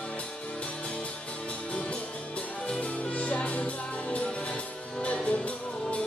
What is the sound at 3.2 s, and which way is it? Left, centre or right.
Music, left.